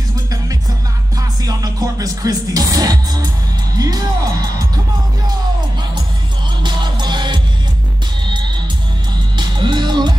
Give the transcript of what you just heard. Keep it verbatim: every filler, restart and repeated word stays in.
With the Mix-a-Lot Posse on the Corpus Christi set. Yeah, come on, y'all. A little.